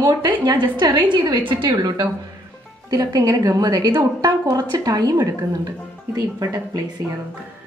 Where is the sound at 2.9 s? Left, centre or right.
Right.